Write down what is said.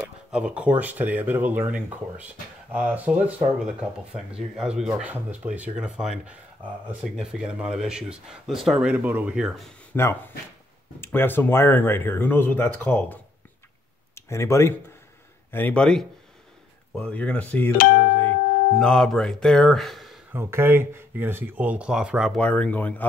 of a course today, a bit of a learning course. So let's start with a couple things. As we go around this place, you're going to find a significant amount of issues. Let's start right about over here. Now, we have some wiring right here. Who knows what that's called? Anybody? Anybody? Well, you're going to see that there's a knob right there. Okay, you're going to see old cloth wrap wiring going up.